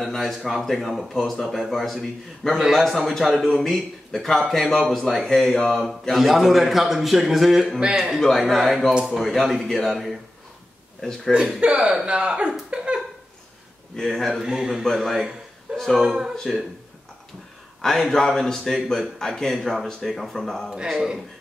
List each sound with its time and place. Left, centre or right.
0.0 s a man's voice: centre
5.8 s a man's voice: centre
11.3 s speech: centre
12.7 s a sound: centre
13.9 s a man's voice: centre
14.4 s a man's voice: centre
17.8 s a man's voice: centre
20.9 s a man's voice: centre